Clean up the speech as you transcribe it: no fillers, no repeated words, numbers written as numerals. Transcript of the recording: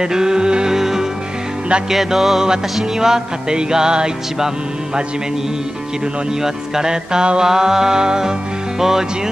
る。だけど私には家庭が一番、真面目に生きるのには疲れたわ。お。